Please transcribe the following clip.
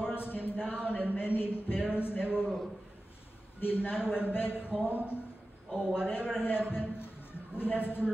Came down and many parents never did not went back home or whatever happened. We have to.